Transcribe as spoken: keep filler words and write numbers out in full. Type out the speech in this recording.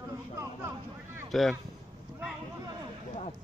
Sì.